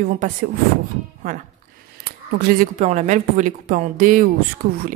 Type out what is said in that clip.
Ils vont passer au four. Voilà. Donc je les ai coupés en lamelles, vous pouvez les couper en dés ou ce que vous voulez.